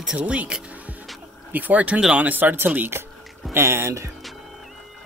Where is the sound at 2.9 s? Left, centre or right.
Right.